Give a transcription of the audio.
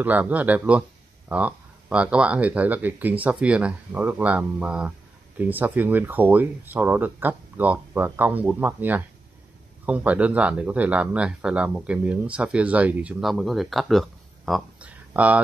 Được làm rất là đẹp luôn. Đó. Và các bạn có thể thấy là cái kính sapphire này nó được làm kính sapphire nguyên khối, sau đó được cắt gọt và cong bốn mặt như này. Không phải đơn giản để có thể làm này, phải làm một cái miếng sapphire dày thì chúng ta mới có thể cắt được. Đó.